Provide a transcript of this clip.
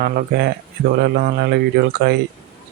ചാനലൊക്കെ ഇതുപോലെയുള്ള നല്ല നല്ല വീഡിയോകൾക്കായി.